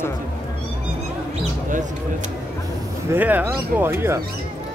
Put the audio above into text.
30, 40. Ja, boah, hier.